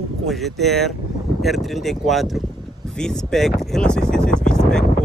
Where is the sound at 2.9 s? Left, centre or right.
Centre.